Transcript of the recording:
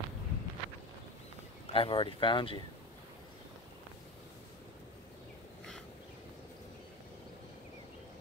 I've already found you.